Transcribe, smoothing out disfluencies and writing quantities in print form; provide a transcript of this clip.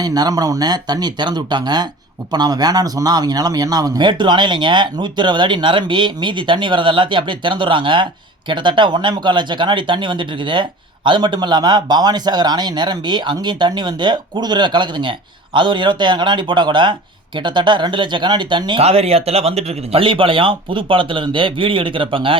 நிரம்பின உடனே தண்ணி திறந்து விட்டாங்க. இப்போ நாம வேணான்னு சொன்னால் அவங்க நிலைமை என்ன ஆகுங்க? மேட்டூர் அணையிலைங்க 120 அடி நிரம்பி மீதி தண்ணி வரது எல்லாத்தையும் அப்படியே திறந்துடுறாங்க. கிட்டத்தட்ட 1.75 லட்சம் கண்ணாடி தண்ணி வந்துட்டு இருக்குது. அது மட்டும் இல்லாமல் பவானிசாகர் அணையை நிரம்பி அங்கேயும் தண்ணி வந்து கூடுதுறையில் கலக்குதுங்க. அது ஒரு 25,000 கண்ணாடி போட்டால் கூட கிட்டத்தட்ட 2 லட்சம் கண்ணாடி தண்ணி காவேரி ஆற்றுல வந்துட்டு இருக்குதுங்க. பள்ளிப்பாளையம் புதுப்பாலத்திலிருந்து வீடியோ எடுக்கிறப்பங்க.